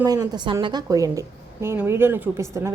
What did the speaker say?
సన్నగా కోయండి. నేను వీడియోలో చూపిస్తున్న.